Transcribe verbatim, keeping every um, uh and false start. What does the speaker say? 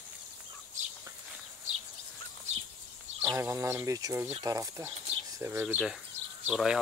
Hayvanların birçoğu öbür tarafta. Sebebi de burayı.